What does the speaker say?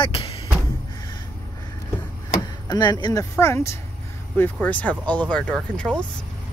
And then in the front, we of course have all of our door controls.